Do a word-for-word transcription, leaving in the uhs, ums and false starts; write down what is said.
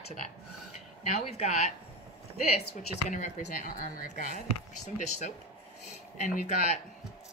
To that. Now we've got this, which is gonna represent our armor of God, some dish soap, and we've got